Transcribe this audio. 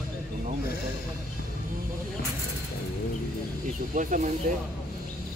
Su nombre y todo. Y supuestamente.